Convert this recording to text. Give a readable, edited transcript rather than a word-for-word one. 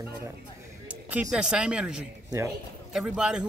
And all that. Keep that same energy. Yeah. Everybody who